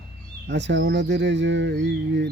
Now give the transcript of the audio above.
আচ্ছা, ওনাদের এই যে এই।